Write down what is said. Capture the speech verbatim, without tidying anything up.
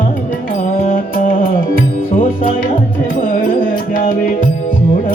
आता, सोसायाचे बळ द्यावे. सोड.